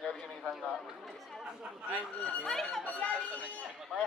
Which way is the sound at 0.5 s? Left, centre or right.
Centre.